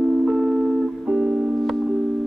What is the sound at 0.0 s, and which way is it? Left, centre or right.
Music, centre.